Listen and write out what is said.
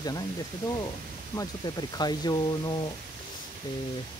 じゃないんですけど、まあちょっとやっぱり会場の、